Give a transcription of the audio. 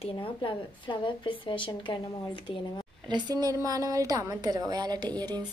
තියෙනවා. ෆ්ලවර් ප්‍රිසර්වේෂන් කරන මෝල්ඩ් තියෙනවා. රෙසින් නිර්මාණ වලට අමතරව ඔයාලට ඉයරින්ග්ස්.